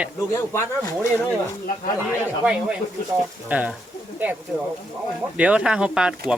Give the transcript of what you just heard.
ลูกยังปาดน้ำหมูนี่น้อยว่ะ หลาย เอาไว้ เอาไว้ มันอยู่ต่อ เออ แต่กูจะเอาให้หมด เดี๋ยวถ้าเฮาปาดขวม